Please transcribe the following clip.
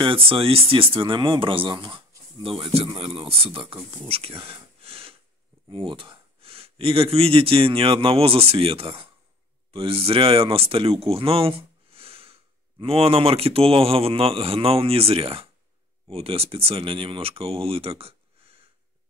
Естественным образом. Давайте, наверное, вот сюда к обложке. Вот. И, как видите, ни одного засвета. То есть зря я на сталюку гнал. Ну а на маркетолога гнал не зря. Вот я специально немножко углы так.